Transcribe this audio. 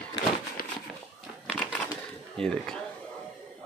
ये देखें।